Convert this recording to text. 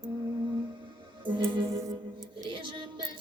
Реже.